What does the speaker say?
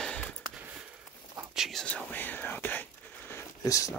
Oh, Jesus help me. Okay. This is not.